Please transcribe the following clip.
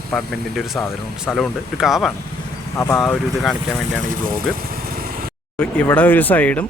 ഡിപ്പാർട്ട്മെൻറ്റിന്റെ ഒരു സാധനമുണ്ട്, സ്ഥലമുണ്ട്, ഒരു കാവാണ്. അപ്പോൾ ആ ഒരു ഇത് കാണിക്കാൻ വേണ്ടിയാണ് ഈ വ്ളോഗ്. ഇവിടെ ഒരു സൈഡും.